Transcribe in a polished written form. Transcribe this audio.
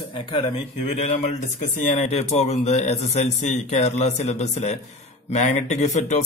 Academy. ഈ video നമ്മൾ discuss ചെയ്യാനായിട്ട് പോകുന്നത് SSLC Kerala സിലബസിലെ magnetic effect of